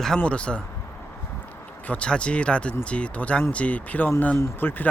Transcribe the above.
함으로써 교차지라든지 도장지 필요없는 불필요한.